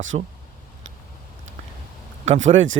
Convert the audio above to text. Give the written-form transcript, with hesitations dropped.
Конференція.